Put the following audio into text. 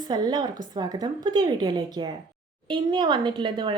എല്ലാവർക്കും സ്വാഗതം പുതിയ വീഡിയോയിലേക്ക്. ഇന്ന് ഞാൻ വന്നിട്ടുള്ളത്.